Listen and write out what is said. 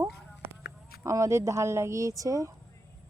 আমাদের ধান লাগিয়েছে।